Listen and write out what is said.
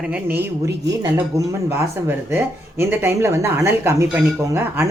பாருங்க, நெய் உருகி நல்லா கும்மன் வாசம் வருது. இந்த டைமில் வந்து அனல் கம்மி பண்ணிக்கோங்க.